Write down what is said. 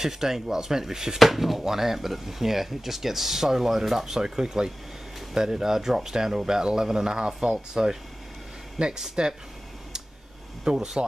15, well, it's meant to be 15 volt 1 amp, but it just gets so loaded up so quickly that it drops down to about 11.5 volts. So next step, build a slight